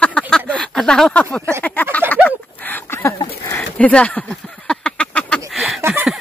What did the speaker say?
Atawa po. Isa.